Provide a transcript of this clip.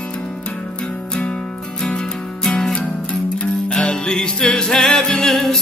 At least there's happiness.